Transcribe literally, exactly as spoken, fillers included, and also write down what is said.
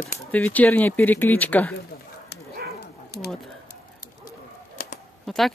Это вечерняя перекличка. Вот. Вот так.